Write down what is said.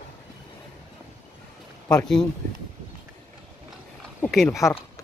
Parking وكاين البحر.